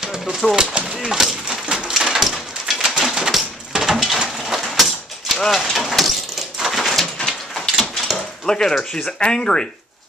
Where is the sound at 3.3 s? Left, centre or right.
Centre.